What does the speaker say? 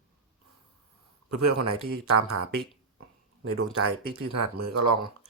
เพื่อนๆคนไหนที่ตามหา pick ในดวงใจ pick ที่ถนัดมือก็ลอง